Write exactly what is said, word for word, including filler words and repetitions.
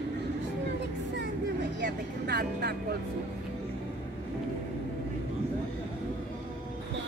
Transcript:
Și Alexandru, mă, ia de când a dat colțul.